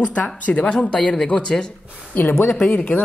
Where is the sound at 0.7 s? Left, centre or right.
Left.